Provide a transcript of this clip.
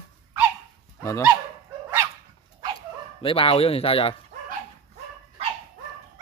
Rồi đó. Lấy bao chứ thì sao giờ?